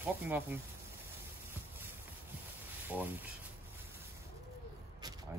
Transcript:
Trocken machen und